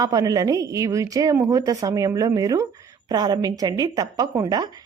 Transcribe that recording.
ఆ పనులని ఈ విజయ ముహూర్త సమయంలో మీరు ప్రారంభించండి. తప్పకుండా.